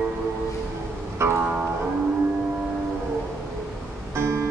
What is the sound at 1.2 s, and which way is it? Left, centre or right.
Music, right.